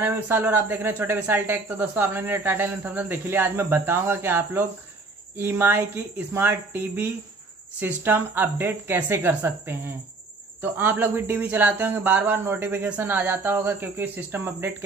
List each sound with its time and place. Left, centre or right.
0.0 s speech: right